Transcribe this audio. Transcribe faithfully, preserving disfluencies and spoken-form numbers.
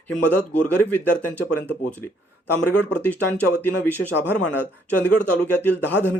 ही मदत गोरगरीब विद्यार्थ्यांच्या पर्यंत पोहोचली. ताम्रगड प्रतिष्ठानच्या वतीनं विशेष आभार मानत चंदगड तालुक्यातील दहा धन.